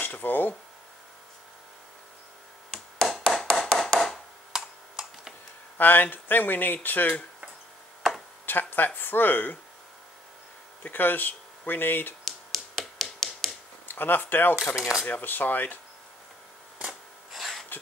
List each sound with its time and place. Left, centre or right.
0.0 s speech: left
2.7 s a sound: centre
4.5 s computer keyboard: centre
5.8 s speech: left
8.5 s speech: left
10.8 s speech: left
12.3 s a sound: centre
13.8 s speech: left
14.8 s speech: centre
15.0 s speech: left
17.3 s a sound: centre